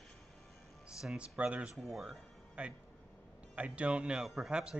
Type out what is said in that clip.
Since Brothers War. I don't know. Perhaps I